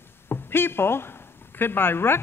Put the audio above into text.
People could buy records.